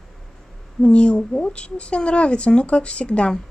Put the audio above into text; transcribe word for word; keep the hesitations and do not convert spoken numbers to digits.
Мне очень все нравится, ну как всегда.